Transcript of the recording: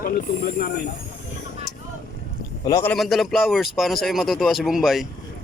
Panood tong vlog namin. Wala ka naman dalang flowers, paano sa'yo matutuwa si Bombay?